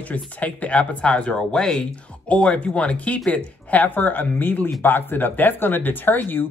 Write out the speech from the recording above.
Take the appetizer away, or if you want to keep it, have her immediately box it up. That's going to deter you.